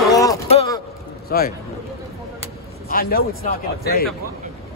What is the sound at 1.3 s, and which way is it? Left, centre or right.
Speech, left.